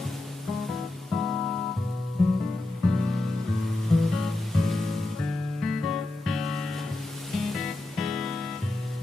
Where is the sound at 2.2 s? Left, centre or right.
Centre.